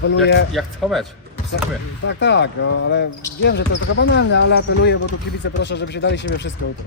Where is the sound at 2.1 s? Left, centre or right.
Left.